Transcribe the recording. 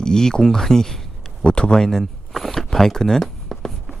이 공간이 오토바이는, 바이크는.